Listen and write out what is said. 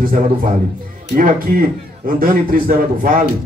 Trizidela do Vale. E eu aqui, andando em Trizidela do Vale,